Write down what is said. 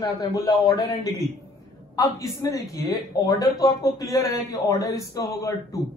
में आते हैं, बोला order and degree. अब इसमें देखिए ऑर्डर तो आपको क्लियर है कि ऑर्डर इसका होगा 2।